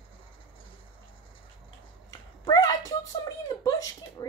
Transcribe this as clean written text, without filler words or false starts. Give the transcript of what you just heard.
Bro, I killed somebody in the bush. Get